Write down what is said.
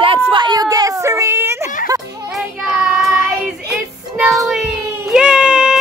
That's what you get, Serene. Hey guys, it's snowing! Yay!